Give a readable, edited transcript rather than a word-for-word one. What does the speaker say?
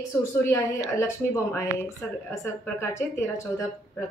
सुरसुरी आहे, लक्ष्मी बॉम्ब आहे, असं प्रकारचे 13-14 प्रकार.